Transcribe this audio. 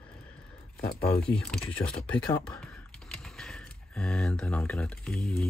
That bogie, which is just a pickup, and then I'm going to